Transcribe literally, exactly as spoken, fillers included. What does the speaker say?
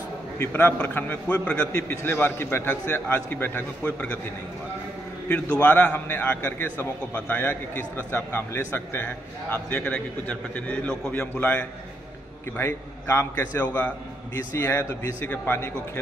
पिपरा प्रखंड में कोई प्रगति पिछले बार की बैठक से आज की बैठक में कोई प्रगति नहीं हुआ था। फिर दोबारा हमने आकर के सबों को बताया कि किस तरह से आप काम ले सकते हैं। आप देख रहे हैं कि कुछ जनप्रतिनिधि लोग को भी हम बुलाए कि भाई काम कैसे होगा, वीसी है तो वीसी के पानी को खेत।